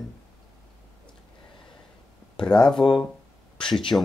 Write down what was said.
Prawo przyciągania.